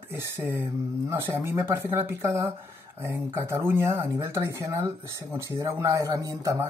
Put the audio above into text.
No sé, a mí me parece que la picada en Cataluña, a nivel tradicional, se considera una herramienta más.